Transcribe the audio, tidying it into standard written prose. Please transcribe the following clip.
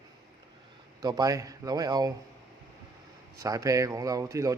ต่อไปเราให้เอา สายแพรของเราที่เรา